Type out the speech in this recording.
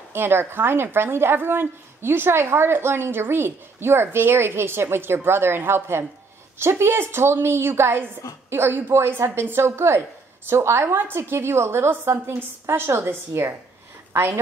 And are kind and friendly to everyone. You try hard at learning to read. You are very patient with your brother and help him. Chippy has told me you guys, or you boys, have been so good. So I want to give you a little something special this year. I know.